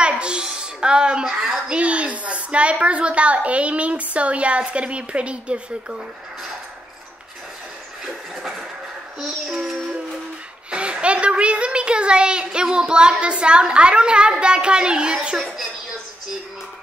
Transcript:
These snipers without aiming, so yeah, it's gonna be pretty difficult. And the reason because it will block the sound, I don't have that kind of YouTube.